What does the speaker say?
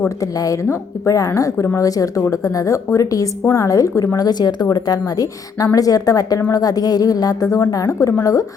കൊടുത്തില്ലായിരുന്നു. ഇപ്പോഴാണ് കുരുമുളക് ചേർത്ത് കൊടുക്കുന്നത്. 1 ടീസ്പൂൺ അളവിൽ കുരുമുളക് ചേർത്ത് കൊടുത്താൽ മതി. നമ്മൾ ചേർത്ത വറ്റൽമുളക് അധികം എരിവില്ലാത്തത് കൊണ്ടാണ് കുരുമുളക്.